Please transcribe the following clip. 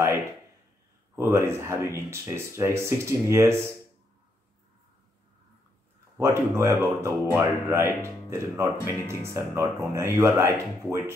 Write, whoever is having interest, like 16 years, what you know about the world, right? There are not many things are not known. And you are writing poetry.